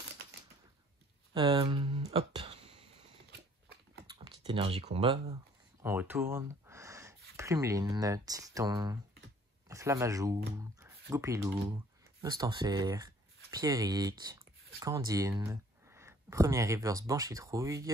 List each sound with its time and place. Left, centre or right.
1.3 s speech: centre
3.3 s a sound: right
4.4 s speech: centre